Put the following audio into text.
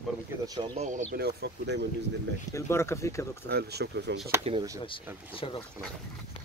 أكبر من كده ان شاء الله، وربنا يوفقكم دايما بإذن الله. البركة فيك يا دكتور. الف شكر يا باشمهندس، شكرا يا باشا. الف شكر. شرفت.